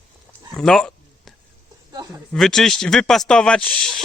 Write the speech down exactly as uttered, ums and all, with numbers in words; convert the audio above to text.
No. Wyczyścić, wypastować.